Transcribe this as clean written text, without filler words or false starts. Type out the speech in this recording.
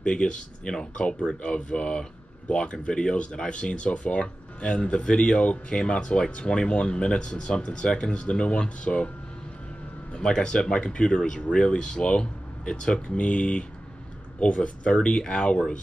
Biggest, you know, culprit of blocking videos that I've seen so far. And the video came out to like 21 minutes and something seconds, the new one. So, like I said, my computer is really slow. It took me over 30 hours.